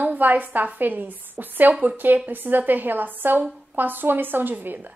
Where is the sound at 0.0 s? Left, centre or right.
Right.